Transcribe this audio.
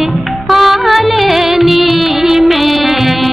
आले नीमे।